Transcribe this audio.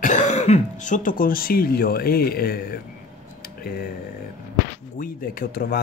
Sotto consiglio e guide che ho trovato.